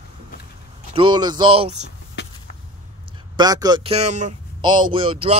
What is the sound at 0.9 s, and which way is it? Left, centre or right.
Speech, centre.